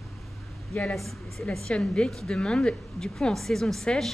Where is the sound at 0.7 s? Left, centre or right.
Left.